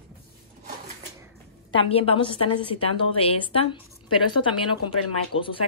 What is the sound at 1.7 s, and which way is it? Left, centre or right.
Speech, left.